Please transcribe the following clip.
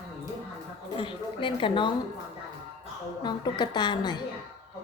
อ่ะเล่นกับน้อง น้องตุ๊กตาหน่อย